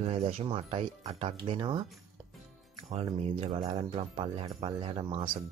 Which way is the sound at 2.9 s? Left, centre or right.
Right.